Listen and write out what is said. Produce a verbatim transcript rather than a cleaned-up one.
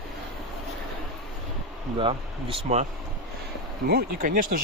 Да, весьма. Ну и, конечно же,